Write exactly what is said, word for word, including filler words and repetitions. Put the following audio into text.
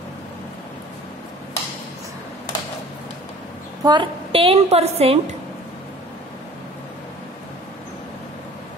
For ten percent.